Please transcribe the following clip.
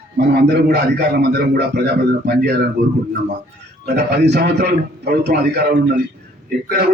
మనం అందరం కూడా అధికారులం అందరం కూడా ప్రజాప్రతినిధులు పనిచేయాలని కోరుకుంటున్నామా. గత 10 సంవత్సరాలు ప్రభుత్వం అధికారంలో ఉన్నది, ఎక్కడ.